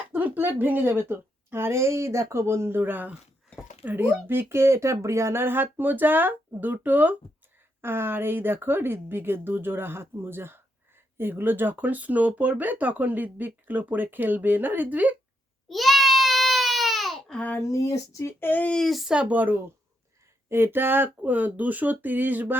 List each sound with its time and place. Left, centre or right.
0.1 s speech: right
15.7 s baby cry: centre
17.3 s a child's voice: centre
17.6 s speech: left
18.7 s speech: centre
19.1 s speech: centre